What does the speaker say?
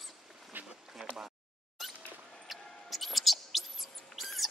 ថ្ងៃបាន។